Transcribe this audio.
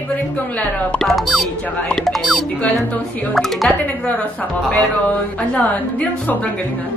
Favorite kong laro, PUBG tsaka ML. Hindi ko alam tong COD. Dati nagro-ROS ako, pero ala, hindi naman sobrang galing na.